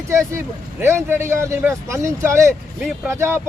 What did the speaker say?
దయచేసి రేవంత్ రెడ్డి గారు దీని మీద స్పందించాలి. మీ ప్రజా.